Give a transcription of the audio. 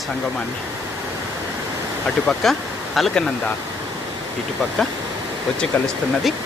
సంగమాన్ని. అటుపక్క అలకనంద, ఇటుపక్క వచ్చి కలుస్తున్నది.